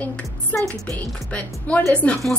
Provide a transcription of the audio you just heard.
Think slightly big, but more or less normal.